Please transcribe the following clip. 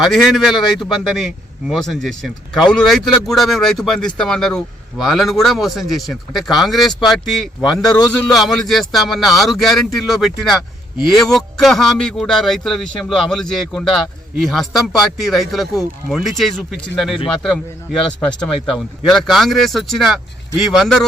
15,000 రైతు బంధని మోసం చేసిండ్రు. కౌలు రైతులకు కూడా మేము రైతు బంధు ఇస్తామన్నారు, వాళ్ళను కూడా మోసం చేసిండ్రు. అంటే కాంగ్రెస్ పార్టీ 100 రోజుల్లో అమలు చేస్తామన్న 6 గ్యారంటీల్లో పెట్టిన ఏ ఒక్క హామీ కూడా రైతుల విషయంలో అమలు చేయకుండా ఈ హస్తం పార్టీ రైతులకు మొండి చేయి చూపించింది అనేది మాత్రం ఇవాళ స్పష్టమైతా ఉంది. ఇలా కాంగ్రెస్ వచ్చిన ఈ 100